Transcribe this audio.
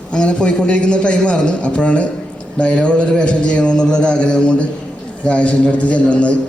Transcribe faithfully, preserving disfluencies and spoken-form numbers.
അങ്ങനെ പോയിക്കൊണ്ടിരിക്കുന്ന ടൈമായിരുന്നു. അപ്പോഴാണ് ഡയലോഗുള്ളൊരു വേഷം ചെയ്യണമെന്നുള്ളൊരു ആഗ്രഹം കൊണ്ട് രാജേഷിന്റെ അടുത്ത് ചെല്ലുന്നത്.